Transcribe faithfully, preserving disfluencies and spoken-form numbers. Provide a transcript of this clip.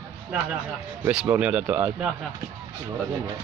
Dah, dah, dah. West Borneo Dato. Dah, dah.